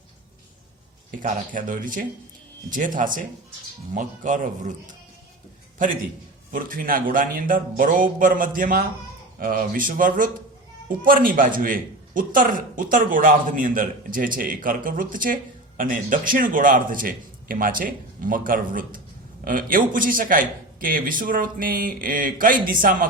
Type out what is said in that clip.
એક આ રેખા દોરી છે, જે થશે મકર વૃત્ત. ફરીથી, પૃથ્વીના ગોળાની અંદર બરોબર મધ્યમાં વિષુવવૃત્ત, ઉપરની બાજુએ ઉત્તર ગોળાર્ધની અંદર જે છે એ કર્કવૃત્ત છે અને દક્ષિણ ગોળાર્ધ છે એમાં છે મકરવૃત્ત. એવું પૂછી શકાય કે વિષુવવૃત્તની કઈ દિશામાં